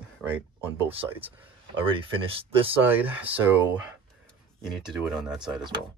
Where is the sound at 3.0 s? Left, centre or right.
Centre.